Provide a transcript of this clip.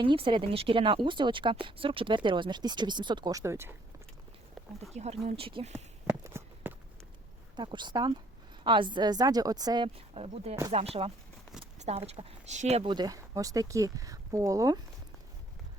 Всередині шкіряна устілочка, 44 розмір, 1800 коштують. Ось такі гарнюнчики. Також стан. А, ззаді оце буде замшева вставочка. Ще буде ось такі поло.